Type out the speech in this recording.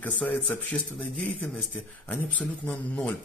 Касается общественной деятельности, они абсолютно ноль.